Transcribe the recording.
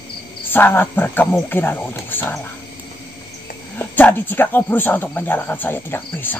Sangat berkemungkinan untuk salah. Jadi jika kau berusaha untuk menyalahkan saya, tidak bisa.